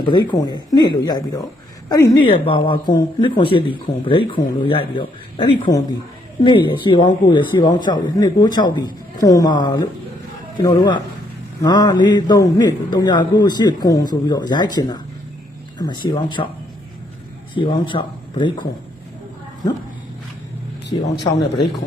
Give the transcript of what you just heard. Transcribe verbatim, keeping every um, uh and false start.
ဘရိတ်ခွန်ရဲ့နှစ်လို့ရိုက်ပြီးတော့အဲ့ဒီနှစ်ရဲ့ပါဝါခွန်နှစ်ခွန်ရှစ်ဒီခွန်ဘရိတ်ခွန်လို့ရိုက်ပြီးတော့အဲ့ဒီခွန်ဒီနှစ်ရဲ့ရှေ့ပေါင်းကိုးရဲ့ရှေ့ပေါင်းခြောက်ရဲ့နှစ်ကိုးခြောက်ဒီခွန်ပါလို့ကျွန်တော်တို့ကငါး လေး သုံး နှစ်ကိုသုံး ကိုး ရှစ်ခွန်ဆိုပြီးတော့ရိုက်ချင်တာအဲ့မှာရှေ့ပေါင်းခြောက်ရှေ့ပေါင်းခြောက်ဘရိတ်ခွန်နော်ရှေ့ပေါင်းခြောက်နဲ့ဘရိတ်ခွန်။